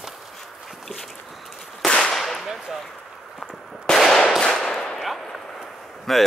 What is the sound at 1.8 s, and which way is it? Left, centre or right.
Whip, centre.